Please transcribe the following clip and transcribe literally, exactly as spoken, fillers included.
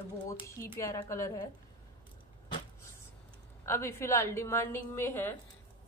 बहुत ही प्यारा कलर है, अभी फिलहाल डिमांडिंग में है।